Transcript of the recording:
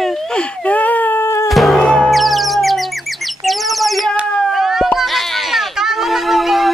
अरे भैया।